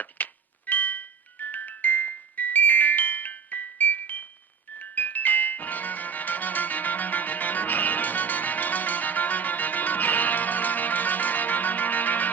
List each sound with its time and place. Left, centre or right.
0.0 s music: left